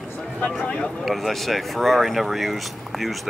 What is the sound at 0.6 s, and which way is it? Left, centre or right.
Speech, left.